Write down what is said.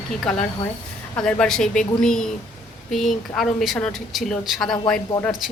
কী colour হয়। আগেরবার সেই বেগুনি, পিঙ্ক আরও মেশানো ঠিক ছিল, সাদা হোয়াইট বর্ডার ছিল।